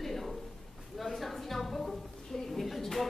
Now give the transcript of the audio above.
¿No? ¿No habéis alucinado un poco? Sí.